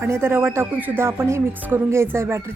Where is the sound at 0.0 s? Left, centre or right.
Right.